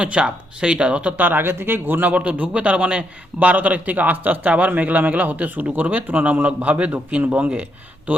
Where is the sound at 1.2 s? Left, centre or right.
Right.